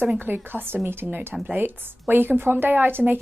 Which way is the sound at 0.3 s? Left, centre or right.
Right.